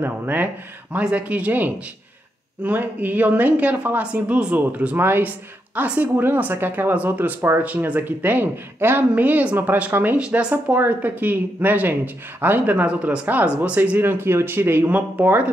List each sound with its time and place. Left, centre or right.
0.0 s speech: right